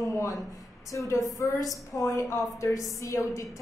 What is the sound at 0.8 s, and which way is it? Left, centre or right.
A woman's voice, left.